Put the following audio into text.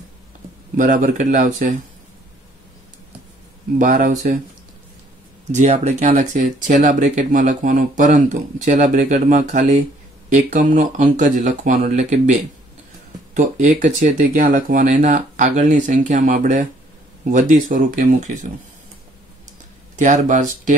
બરાબર કેટલા આવશે? 12 આવશે. જે આપણે ક્યાં લખશે? છેલ્લા બ્રેકેટમાં લખવાનો, પરંતુ છેલ્લા બ્રેકેટમાં ખાલી એકમનો અંક જ લખવાનો, એટલે કે 2. તો 1 છે તે ક્યાં લખવાના? એના આગળની સંખ્યામાં આપણે વધી સ્વરૂપે મૂકીશું. ત્યારબાદ સ્ટેપ.